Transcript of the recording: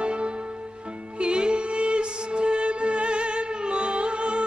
İstemem.